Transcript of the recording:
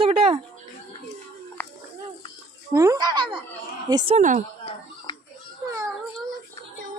বেটা? এসছো না?